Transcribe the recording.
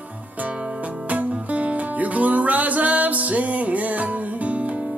You're gonna rise up singing.